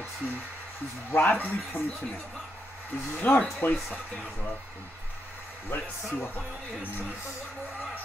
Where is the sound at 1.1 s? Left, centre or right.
Left.